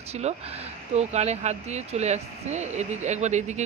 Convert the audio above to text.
ছিল, তো কানে হাত দিয়ে চলে আসছে, এদিকে একবার এদিকে।